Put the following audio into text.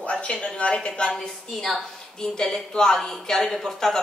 Al centro di una rete clandestina di intellettuali che avrebbe portato